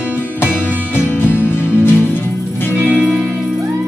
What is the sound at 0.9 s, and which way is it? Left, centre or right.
Music, left.